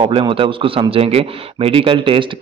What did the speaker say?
Problem होता है उसको समझेंगे, मेडिकल टेस्ट।